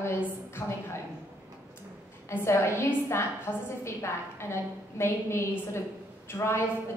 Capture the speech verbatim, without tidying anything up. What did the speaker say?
Was coming home. And so I used that positive feedback and it made me sort of drive the